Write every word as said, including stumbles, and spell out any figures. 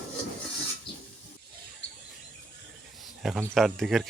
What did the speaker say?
এখন চারদিকের।